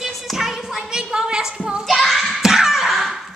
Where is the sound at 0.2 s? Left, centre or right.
Centre.